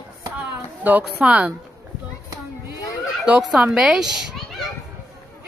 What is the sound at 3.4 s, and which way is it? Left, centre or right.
Speech, centre.